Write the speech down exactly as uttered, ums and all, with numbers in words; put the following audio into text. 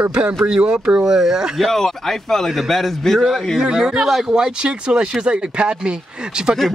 Pamper you up or what? Yo, I felt like the baddest bitch out here, you're like, you're, bro. You're like white chicks who like, she was like, like pat me. She fucking.